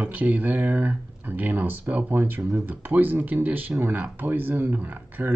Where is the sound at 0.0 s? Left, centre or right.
Right.